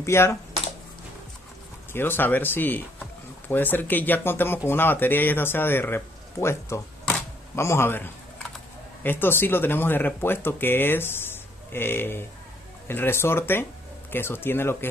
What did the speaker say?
Limpiar. Quiero saber si puede ser que ya contemos con una batería y esta sea de repuesto. Vamos a ver. Esto sí lo tenemos de repuesto, que es el resorte que sostiene lo que